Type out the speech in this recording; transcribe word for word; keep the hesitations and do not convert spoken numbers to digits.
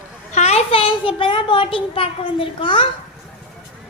Hi friends, இப்போ தான் boating பார்க்க வந்திருக்கோம்.